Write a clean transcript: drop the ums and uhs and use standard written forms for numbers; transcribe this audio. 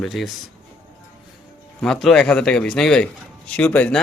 ঠিক আছে, মাত্র 1000 টাকা পিস নাকি ভাই? শিওর প্রাইস না?